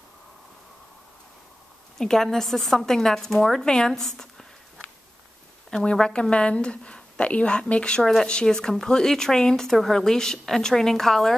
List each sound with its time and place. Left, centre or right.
2.0 s speech: centre
5.7 s a woman's voice: centre